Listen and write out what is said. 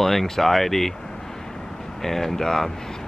Anxiety, and